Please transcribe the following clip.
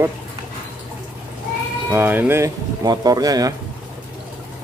Nah, ini motornya ya.